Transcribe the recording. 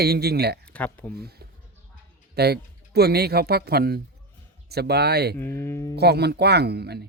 จริงๆแหละ ครับผม แต่พวกนี้เขาพักผ่อนสบาย คอกมันกว้างมัน